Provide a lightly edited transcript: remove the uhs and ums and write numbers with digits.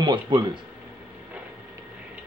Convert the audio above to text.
Much bullets.